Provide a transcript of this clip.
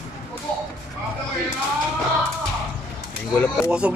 Minggu lepas. Rasa.